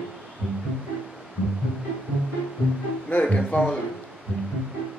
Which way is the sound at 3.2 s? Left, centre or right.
Left.